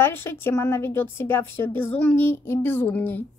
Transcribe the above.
Дальше, тем она ведет себя все безумней и безумней.